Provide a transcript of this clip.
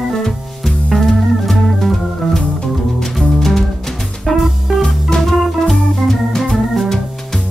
(no speech)